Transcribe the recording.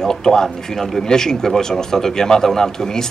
8 anni fino al 2005, poi sono stato chiamato a un altro ministero.